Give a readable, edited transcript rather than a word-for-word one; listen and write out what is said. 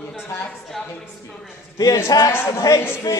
The attacks of hate speech. The attacks of hate speech.